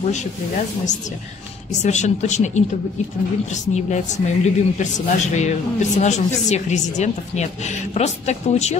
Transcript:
Больше привязанности. И совершенно точно Итан Винтерс не является моим любимым персонажем всех резидентов, нет. Просто так получилось.